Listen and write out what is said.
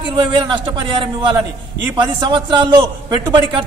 20,000 నష్టపరిహారం ఇవ్వాలని, ఈ 10 సంవత్సరాల్లో పెట్టుబడి ఖర్చు.